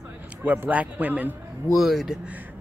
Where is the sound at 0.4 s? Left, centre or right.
Right.